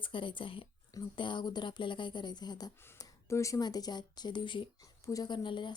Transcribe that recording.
करायचं आहे. मग त्या अगोदर आपल्याला काय करायचं आहे, आता तुळशी मातेच्या आजच्या दिवशी पूजा करण्याला जास्त.